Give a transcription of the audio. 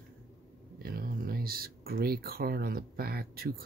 You know, nice gray card on the back, two